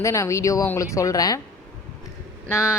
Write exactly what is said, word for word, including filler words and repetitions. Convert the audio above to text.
நான் வீடியோவாக உங்களுக்கு சொல்கிறேன். நான்.